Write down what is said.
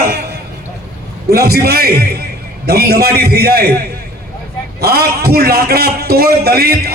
ગુલાબસિંહભાઈ, ધમધમાટી થઈ જાય. આખું લાકડા તોડ દલિત.